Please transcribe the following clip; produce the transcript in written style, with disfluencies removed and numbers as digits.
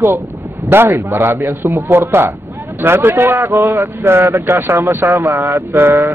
Dahil marami ang sumuporta. Natutuwa ako at nagkasama-sama at